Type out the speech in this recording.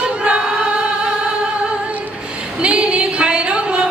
Nini khairokma.